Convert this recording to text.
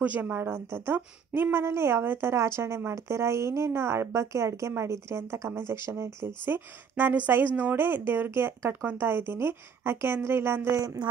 ಪೂಜೆ ಮಾಡುವಂಥದ್ದು. ನಿಮ್ಮ ಮನೇಲಿ ಯಾವ್ಯಾವ ಥರ ಆಚರಣೆ ಮಾಡ್ತೀರಾ, ಏನೇನು ಹಬ್ಬಕ್ಕೆ ಅಡುಗೆ ಮಾಡಿದ್ರಿ ಅಂತ ಕಮೆಂಟ್ ಸೆಕ್ಷನಲ್ಲಿ ತಿಳಿಸಿ. ನಾನು ಸೈಜ್ ನೋಡೇ ದೇವ್ರಿಗೆ ಕಟ್ಕೊತಾ ಇದ್ದೀನಿ, ಯಾಕೆ ಅಂದರೆ ಇಲ್ಲಾಂದರೆ.